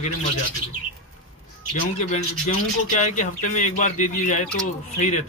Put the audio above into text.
वगैरह मर जाते थे। गेहूं को क्या है कि हफ्ते में एक बार दे दिया जाए तो सही रहता।